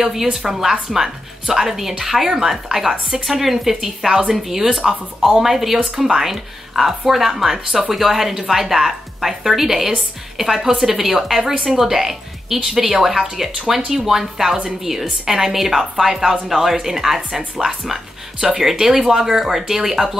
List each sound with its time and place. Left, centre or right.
0.0 s speech: centre
3.3 s speech: centre
6.2 s speech: centre
18.4 s speech: centre